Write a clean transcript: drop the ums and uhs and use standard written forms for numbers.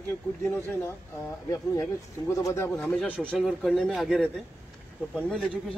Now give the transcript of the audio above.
कि कुछ दिनों से ना अभी अपन यहाँ पे, तुमको तो पता है, अपन हमेशा सोशल वर्क करने में आगे रहते हैं। तो पनवेल एजुकेशन।